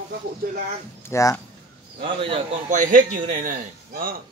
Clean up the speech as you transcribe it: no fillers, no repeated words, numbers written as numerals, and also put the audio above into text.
Các cụ chơi lan. Dạ. Đó, bây giờ con quay hết như này này. Đó.